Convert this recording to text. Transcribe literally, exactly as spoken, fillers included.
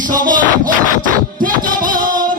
সময় হলো যুদ্ধে যাবার।